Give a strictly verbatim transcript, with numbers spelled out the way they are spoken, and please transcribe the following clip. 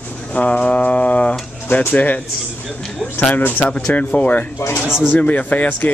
Uh, that's it. Time to the top of turn four. This is gonna be a fast game.